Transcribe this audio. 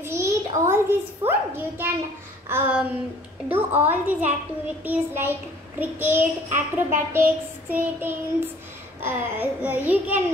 If you eat all this food, you can do all these activities like cricket, acrobatics, skatings. You can.